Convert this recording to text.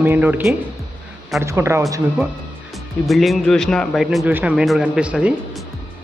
Main రోడ్కి నడుచుకుంటూ రావచ్చు మీకు. ఈ బిల్డింగ్ చూసినా బయట నుంచి చూసినా మెయిన్ రోడ్ కనిపిస్తుంది.